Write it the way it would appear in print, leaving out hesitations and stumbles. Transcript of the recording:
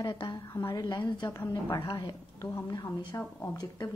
रहता है। हमारे लेंस जब हमने पढ़ा है तो हमने हमेशा ऑब्जेक्टिव।